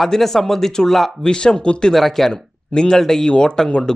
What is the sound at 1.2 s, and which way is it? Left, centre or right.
Speech, left.